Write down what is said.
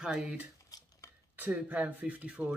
Paid £2.54.